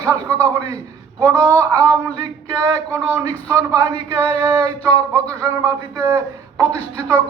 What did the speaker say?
শেষ কথা বলি, কোন আওয়ামী লীগকে, কোন নিক্সন বাহিনীকে এই চর ভদ্রেশ্বরের মাটিতে প্রতিষ্ঠিত।